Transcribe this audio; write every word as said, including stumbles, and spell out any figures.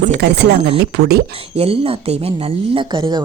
கரிசலாங்கண்ணி பொடி எல்லாத்தையுமே நல்லா கருக.